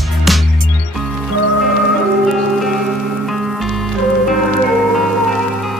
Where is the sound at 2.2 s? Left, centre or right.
Centre.